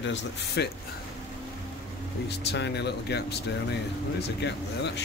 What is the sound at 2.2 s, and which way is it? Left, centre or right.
Speech, left.